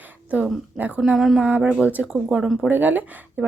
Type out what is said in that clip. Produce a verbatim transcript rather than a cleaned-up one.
তো এখন আমার মা আবার বলছে খুব গরম পড়ে গেলে এবার।